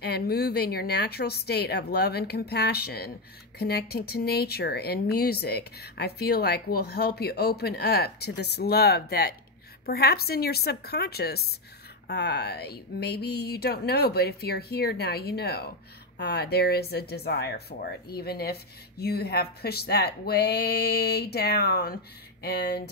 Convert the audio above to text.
And move in your natural state of love and compassion, connecting to nature and music, I feel like will help you open up to this love that perhaps in your subconscious, maybe you don't know, but if you're here now, you know. There is a desire for it, even if you have pushed that way down and